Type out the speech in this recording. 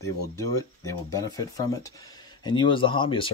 They will do it. They will benefit from it. And you as the hobbyist